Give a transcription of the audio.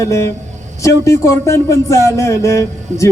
शेवटी कोर्टान पण चालल.